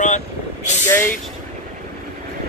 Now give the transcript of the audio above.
Front engaged.